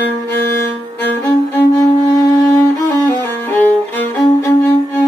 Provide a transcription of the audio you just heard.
(no speech)